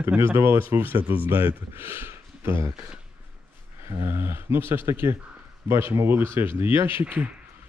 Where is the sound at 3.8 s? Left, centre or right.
Right.